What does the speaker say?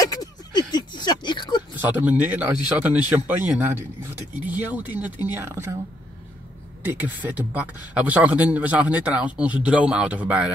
Die zijn niet goed. Er zat een meneer naast, die zat aan een champagne. Nou, wat een idioot in die auto. Dikke, vette bak. Nou, we zagen net trouwens onze droomauto voorbij.